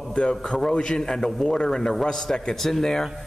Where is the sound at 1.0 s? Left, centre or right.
Centre.